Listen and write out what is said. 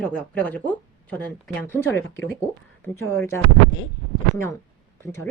그래가지고 저는 그냥 분철을 받기로 했고 분철자분한테 조명 분철을.